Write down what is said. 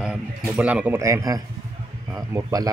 135 mà có một em ha. Đó, 135.